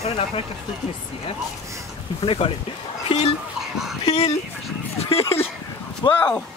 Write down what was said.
করেন আপনার একটা সুখ নিচ্ছি, হ্যাঁ মনে করেন feel feel feel, wow.